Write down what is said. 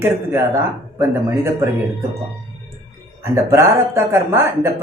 இருக்கிறதுக்காக தான் இப்போ இந்த மனித பிறவி எடுத்திருக்கோம். அந்த பிராரப்த கர்மா இந்த